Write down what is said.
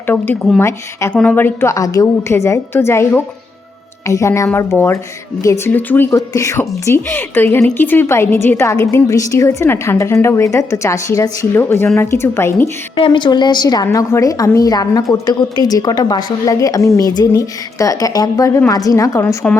অবধি ঘুমায়, এখন আবার একটু আগেও উঠে যায়। তো যাই হোক, এখানে আমার বর গেছিলো চুরি করতে সবজি, তো এখানে কিছুই পাইনি, যেহেতু আগের দিন বৃষ্টি হয়েছে না, ঠান্ডা ঠান্ডা ওয়েদার, তো চাষিরা ছিল, ওই জন্য আর কিছু পাইনি। আমি চলে আসি রান্নাঘরে। আমি রান্না করতে করতেই যে কটা বাসন লাগে আমি মেজে নিই, তা একবারে মাজি না, কারণ সময়।